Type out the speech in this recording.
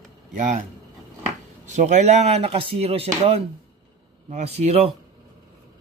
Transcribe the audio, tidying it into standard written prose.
Yan. So, kailangan naka-zero siya doon. Naka-zero.